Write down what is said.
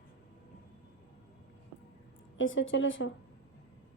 এসো, চলে এসো।